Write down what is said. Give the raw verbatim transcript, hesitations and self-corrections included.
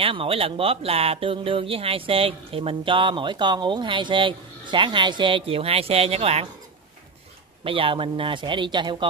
Mỗi lần bóp là tương đương với hai xê, thì mình cho mỗi con uống hai xê, sáng hai xê, chiều hai xê nha các bạn. Bây giờ mình sẽ đi cho heo con.